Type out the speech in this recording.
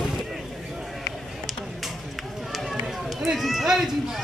Dale, Chimpa, dale, Chimpa.